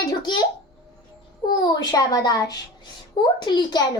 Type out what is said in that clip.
ঢুকিয়ে। ও শ্যামাদাস, উঠলি কেন?